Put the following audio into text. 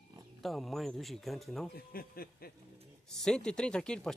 Tamanho do gigante, não? 130 quilos, pastor.